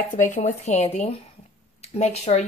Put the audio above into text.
Back to Baking with Kandie. Make sure you